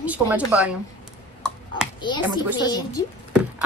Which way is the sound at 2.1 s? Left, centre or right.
Centre.